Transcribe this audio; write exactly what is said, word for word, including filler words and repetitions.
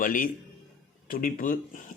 வலி, துடிப்பு.